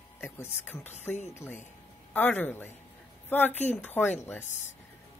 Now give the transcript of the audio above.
It was completely, utterly, fucking pointless.